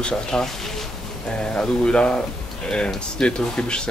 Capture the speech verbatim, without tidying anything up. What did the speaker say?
Socotaa adigu ilaa sideed tobankii bisha.